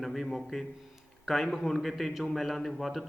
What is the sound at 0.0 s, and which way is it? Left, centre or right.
A man's voice, centre.